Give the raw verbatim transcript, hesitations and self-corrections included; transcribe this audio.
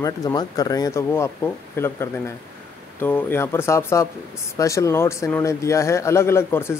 जमा कर रहे हैं, तो वो आपको फिलअप कर देना है। तो यहाँ पर साफ साफ स्पेशल नोट्स इन्होंने दिया है अलग अलग कोर्सेज।